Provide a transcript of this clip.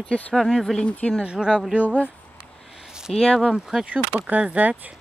С вами Валентина Журавлева. Я вам хочу показать.